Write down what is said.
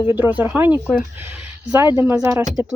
Відро з органікою. Зайдемо зараз.